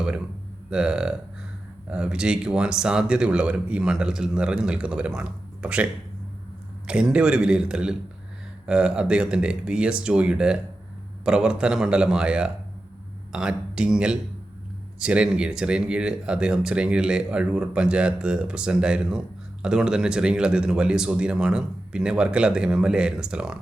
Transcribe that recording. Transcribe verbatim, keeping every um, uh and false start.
വിജയിക്കുവാൻ സാധ്യതയുള്ളവരും ഈ മണ്ഡലത്തിൽ നിറഞ്ഞു നിൽക്കുന്നവരുമാണ്. പക്ഷേ എന്റെ ഒരു വിലയിരുത്തലിൽ അദ്ദേഹത്തിന്റെ വി എസ് ജോയിയുടെ പ്രവർത്തന മണ്ഡലമായ ആറ്റിങ്ങൽ, ചിറയൻകീഴ് ചിറയൻകീഴ് അദ്ദേഹം ചിറയൻകീഴിലെ അഴൂർ പഞ്ചായത്ത് പ്രസിഡന്റായിരുന്നു. അതുകൊണ്ട് തന്നെ ചിറയൻകീഴ് അദ്ദേഹത്തിന് വലിയ സ്വാധീനമാണ്. പിന്നെ വർക്കല അദ്ദേഹം M L A ആയിരുന്ന സ്ഥലമാണ്.